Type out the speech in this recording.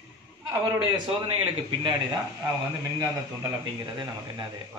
அவருடைய சோதனைகளுக்கு பின்னாடி தான் அவங்க வந்து மின்காந்த தூண்டல் அப்படிங்கிறது நமக்கு என்னது?